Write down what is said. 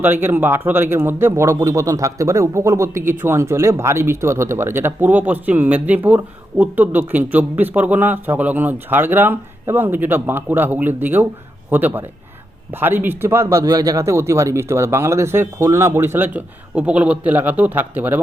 তারিখের বা 18 তারিখের মধ্যে বড় পরিবর্তন থাকতে পারে। উপকূলবর্তী কিছু অঞ্চলে ভারী বৃষ্টিপাত হতে পারে, যেটা পূর্ব পশ্চিম মেদিনীপুর, উত্তর দক্ষিণ 24 পরগনা, সংলগ্ন ঝাড়গ্রাম এবং কিছুটা বাঁকুড়া, হুগলির দিকেও হতে পারে ভারী বৃষ্টিপাত বা দু এক জায়গাতে অতি ভারী বৃষ্টিপাত। বাংলাদেশের খুলনা, বরিশালের উপকূলবর্তী এলাকাতেও থাকতে পারে।